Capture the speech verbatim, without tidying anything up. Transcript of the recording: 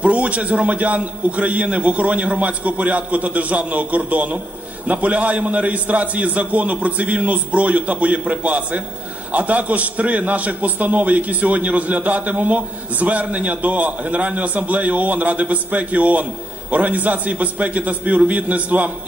Про участь громадян України в охороні громадського порядку та державного кордону. Наполягаємо на реєстрації закону про цивільну зброю та боєприпаси, а також три наших постанови, які сьогодні розглядатимемо: звернення до Генеральної асамблеї О О Н, Ради безпеки О О Н, Організації безпеки та співробітництва.